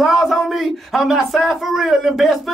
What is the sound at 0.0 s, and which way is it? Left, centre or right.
Speech, centre.